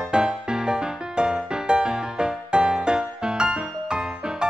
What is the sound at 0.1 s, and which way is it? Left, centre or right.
Music, right.